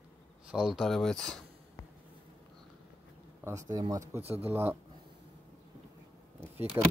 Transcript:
Salutare, băieți! Asta e mătcuță de la fiică.